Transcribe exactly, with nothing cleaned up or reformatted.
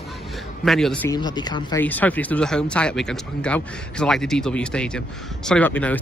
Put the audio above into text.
Many other teams that they can face. Hopefully this was a home tie at Wigan so I can go, because I like the D W Stadium. Sorry about my nose.